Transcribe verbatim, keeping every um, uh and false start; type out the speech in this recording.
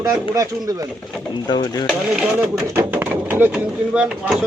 গুঁড়া চুন দেবেন। দাও। জলে জলে গুলে দু কিলো চুন কিনবেন, পাঁচশো।